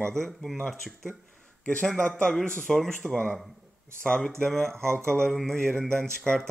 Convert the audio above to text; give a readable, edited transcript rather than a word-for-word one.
Bunlar çıktı. Geçen de hatta birisi sormuştu bana. Sabitleme halkalarını yerinden çıkart.